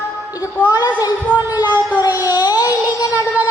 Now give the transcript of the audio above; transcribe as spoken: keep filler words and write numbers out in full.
இது போல செல்போன் இல்லாத துறையே இல்லைங்க நடுவர்.